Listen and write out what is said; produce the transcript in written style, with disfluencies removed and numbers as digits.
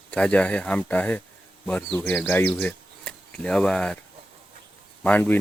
જાજા હે, હામટા હે, બરધું હે, ગાયું હે, એટલે અવાર માંડવી.